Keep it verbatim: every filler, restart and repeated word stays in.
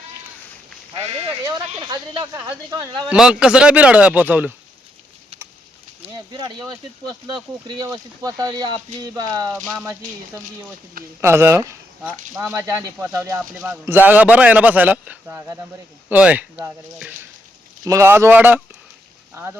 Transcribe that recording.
यावं लागते ना, हाजरी लाव का हाजरी का लावा. मग कसं काय बिराड पोचावलं? मी बिराड व्यवस्थित पोचलं, कोकरी व्यवस्थित पोचावली आपली, बा- मामाची समजी व्यवस्थित गेली. असं? हा, मामाच्या अंडी पोचावली आपली मागून. जागा बरा आहे ना बसायला? जागा नंबर एक आहे. होय. जागा लय भारी आहे. मग आज वाडा. आज.